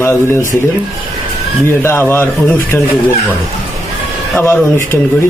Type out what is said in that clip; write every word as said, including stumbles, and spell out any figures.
ছিলেন, বিয়েটা আবার অনুষ্ঠান করবে বলে, আবার অনুষ্ঠান করি।